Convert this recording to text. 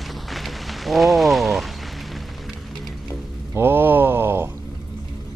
Oo. Oo.